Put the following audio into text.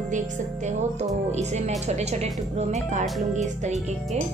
देख सकते हो। तो इसे मैं छोटे छोटे टुकड़ों में काट लूँगी इस तरीके के।